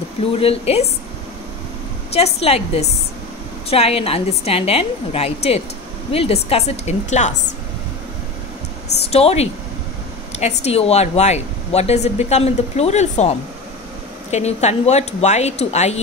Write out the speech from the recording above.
The plural is just like this. Try and understand and write it. We'll discuss it in class. Story. S-T-O-R-Y. What does it become in the plural form? Can you convert Y to I-E?